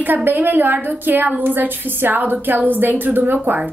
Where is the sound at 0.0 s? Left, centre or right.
Right.